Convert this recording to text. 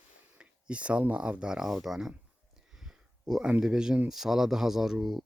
Îsal me ev dar av dane û em dibêjin sala 2000.